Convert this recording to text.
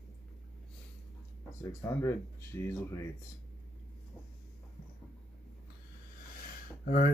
600. Jeez Louise. All right.